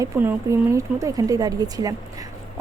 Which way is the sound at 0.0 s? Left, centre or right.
Centre.